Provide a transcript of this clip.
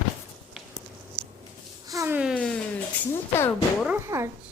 진짜로 뭐를 하지?